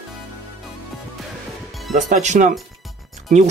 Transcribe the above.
Достаточно не